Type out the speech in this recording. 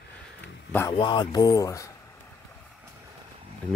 by wild boars.